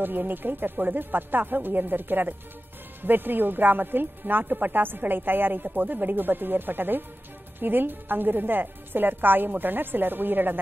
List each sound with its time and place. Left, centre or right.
0.0 s speech: right